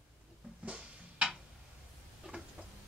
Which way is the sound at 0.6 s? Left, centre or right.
Right.